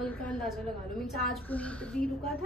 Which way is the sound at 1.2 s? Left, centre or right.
Centre.